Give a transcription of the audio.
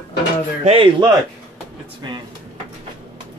Hey, look! It's me.